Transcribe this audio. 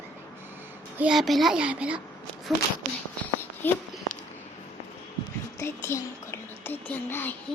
ยายไปละยายไปละฟุบเลย ยึบ หลบใต้เตียงกดหลบใต้เตียงได้